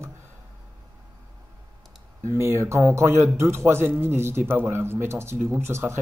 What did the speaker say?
Mais quand il y a 2-3 ennemis, n'hésitez pas, voilà, vous mettre en style de groupe, ce sera très